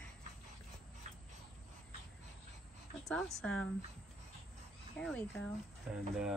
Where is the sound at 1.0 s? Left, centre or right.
Right.